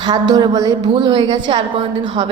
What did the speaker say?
হাত ধরে বলে, ভুল হয়ে গেছে, আর কোনোদিন হবে।